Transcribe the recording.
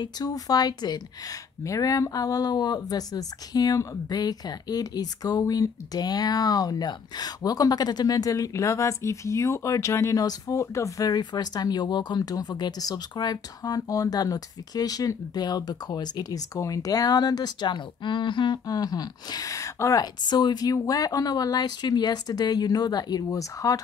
Two fighting. Mariam Awolowo versus Kim Baker. It is going down. Welcome back, Entertainment Daily Lovers. If you are joining us for the very first time, you're welcome. Don't forget to subscribe, turn on that notification bell because it is going down on this channel. All right, so if you were on our live stream yesterday, you know that it was hot.